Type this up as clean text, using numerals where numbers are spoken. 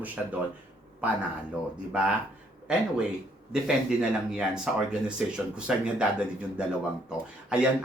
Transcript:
Siya doon, panalo, di ba? Anyway, depende na lang yan sa organization kung saan niya dadalhin yung dalawang to. Ayan.